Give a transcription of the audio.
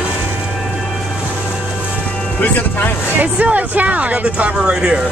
Who's got the timer? It's still a challenge. I got the timer right here.